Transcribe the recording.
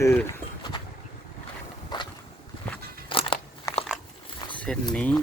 คือ เส้นนี้